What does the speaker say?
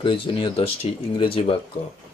প্রয়োজনীয় 10টি ইংরেজি বাক্য।